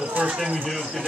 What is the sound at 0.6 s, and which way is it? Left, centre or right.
Speech, centre.